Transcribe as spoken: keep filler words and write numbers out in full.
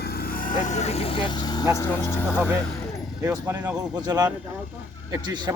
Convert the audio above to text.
এই প্রীতি ক্রিকেট ম্যাচটি অনুষ্ঠিত হবে এই ওসমানীনগর উপজেলার একটি সেবা।